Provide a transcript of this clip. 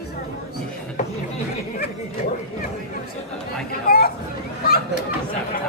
I get.